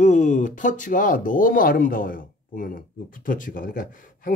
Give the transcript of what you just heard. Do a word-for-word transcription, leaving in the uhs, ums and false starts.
그 터치가 너무 아름다워요. 보면은 그 붓터치가. 그러니까.